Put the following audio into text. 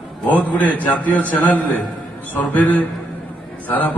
ବହୁତ ଗୁଡ଼ିଏ ଜାତୀୟ ଚ୍ୟାନେଲରେ ସର୍ଭେରେ ସାରା।